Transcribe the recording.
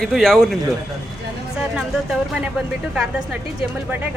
ಇದು ಯಾವ ಊರು ನಿಮ್ಮದು? ಸರ್, ನಮ್ಮದು ತವ್ರ ಮನೆ ಬಂದ್ಬಿಟ್ಟು ಕಾರ್ದಾಸ್ನಟ್ಟಿ, ಜಮ್ಮಲ್ಬಂಡೆ.